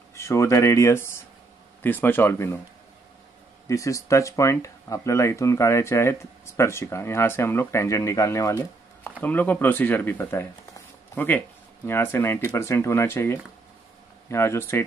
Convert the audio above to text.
Show the radius, this much all we know. This is touch point. आपल्याला इथून काढायचे आहेत स्पर्शिका. यहाँ से हम लोग टेंजेंट निकालने वाले, तो हम लोग को प्रोसीजर भी पता है. ओके, यहाँ से 90% होना चाहिए. यहाँ जो स्ट्रेट.